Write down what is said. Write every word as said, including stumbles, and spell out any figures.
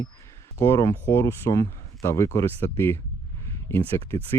Кором, хорусом та використати інсектицид.